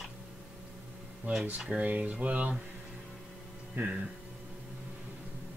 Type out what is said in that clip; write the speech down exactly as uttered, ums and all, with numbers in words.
Legs gray as well. Hmm.